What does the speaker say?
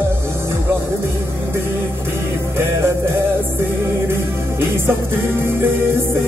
Nyugat mindig hív, kelet elszéli, észak tündér.